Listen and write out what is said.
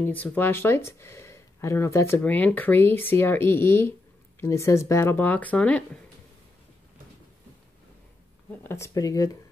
Need some flashlights. I don't know if that's a brand, Cree, Cree, and it says BattlBox on it. That's pretty good.